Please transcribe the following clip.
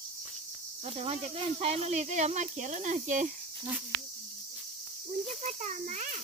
Có thể mà chỉ cái thay nó đi cái mà khía nó nè chị.